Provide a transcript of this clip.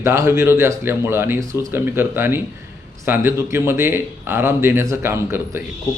दाहविरोधी असल्यामुळं आणि सूज कमी करतं आणि सांधेदुखीमध्ये आराम देण्याचं काम करतं. हे खूप.